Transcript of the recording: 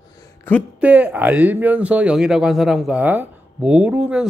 그때 알면서 0이라고 한 사람과 모르면서